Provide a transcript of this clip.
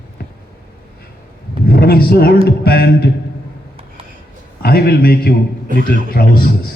From his old pant, I will make you little trousers.